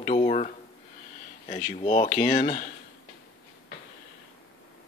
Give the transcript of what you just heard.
Door as you walk in.